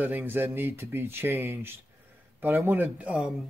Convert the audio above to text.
Settings that need to be changed. But I want to